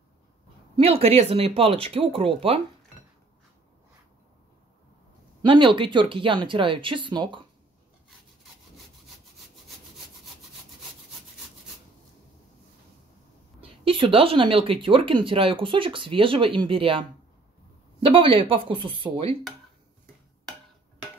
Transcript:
Мелко резанные палочки укропа. На мелкой терке я натираю чеснок. И сюда же на мелкой терке натираю кусочек свежего имбиря. Добавляю по вкусу соль.